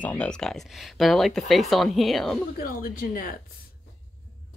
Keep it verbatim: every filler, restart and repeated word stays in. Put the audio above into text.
On those guys. But I like the face on him. Look at all the Jeanettes.